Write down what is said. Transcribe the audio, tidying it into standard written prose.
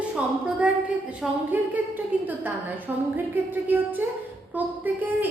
সম্প্রদায়ের ক্ষেত্রে, সংঘের ক্ষেত্রে কিন্তু তা নয়। সংঘের ক্ষেত্রে কি হচ্ছে, প্রত্যেকের